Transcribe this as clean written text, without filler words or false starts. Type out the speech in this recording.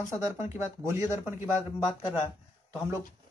सा दर्पण की बात, गोलीय दर्पण की बात कर रहा है, तो हम लोग।